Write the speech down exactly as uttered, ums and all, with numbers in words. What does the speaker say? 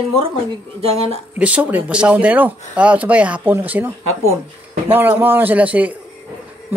Mura man jangan na. Diso pre basahon din no. Ah, sabay hapon kasi no. Hapon. Mao na mao na sila si.